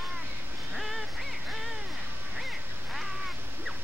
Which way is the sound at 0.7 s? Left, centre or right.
Centre.